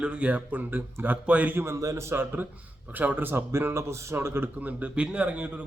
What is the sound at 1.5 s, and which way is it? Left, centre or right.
A man's voice, right.